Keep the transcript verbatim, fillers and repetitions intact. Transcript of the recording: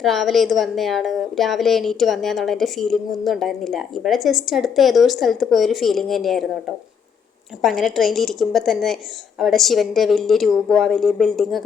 Travel ചെയ്ത് വന്നതാണ്, രാവിലെ എണീറ്റ് വന്നതാന്നുള്ളതിന്റെ ഫീലിംഗ് ഒന്നും ഉണ്ടായിരുന്നില്ല. ഇവിടെ ജസ്റ്റ് അടുത്ത ഏതോ ഒരു സ്ഥലത്ത് പോയൊരു ഫീലിംഗ് തന്നെയായിരുന്നു കേട്ടോ. അപ്പം അങ്ങനെ ട്രെയിനിലിരിക്കുമ്പോൾ തന്നെ അവിടെ ശിവന്റെ വലിയ രൂപവും ആ വലിയ ബിൽഡിങ്ങൊക്കെ.